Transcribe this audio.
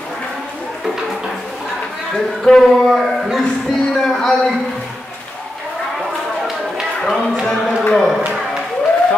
Kekoa Christina Alik from Santa Claus.